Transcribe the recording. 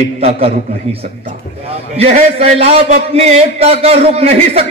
एकता का रुक नहीं सकता, यह सैलाब अपनी एकता का रुक नहीं सकता।